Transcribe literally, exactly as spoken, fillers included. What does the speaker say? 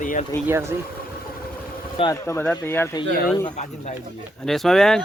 તૈયાર થઈ ગયા છે. આજ તો બધા તૈયાર થઈ ગયા. રેશમાબેન.